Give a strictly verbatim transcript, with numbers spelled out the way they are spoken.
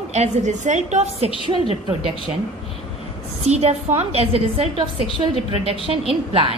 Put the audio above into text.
As a result of sexual reproduction. Seed are formed as a result of sexual reproduction in plants.